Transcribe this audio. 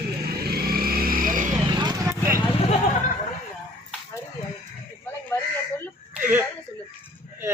வருவியா? வருவியா? வருவியா? வருவியா? சொல்லு, சொல்லு.